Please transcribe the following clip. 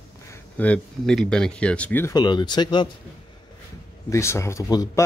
The needle bearing here, it's beautiful, I already checked that. This I have to put it back.